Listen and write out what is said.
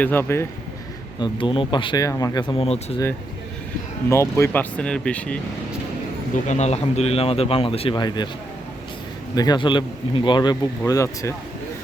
যাবে দোনো পাশে আমার কাছে মনে হচ্ছে যে 90%-এর বেশি দোকান আলহামদুলিল্লাহ আমাদের বাংলাদেশি ভাইদের। দেখে আসলে গর্বে বুক ভরে যাচ্ছে।